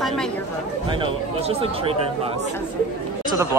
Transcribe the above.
Find my yearbook. I know. Let's just like trade during class. To the vlog.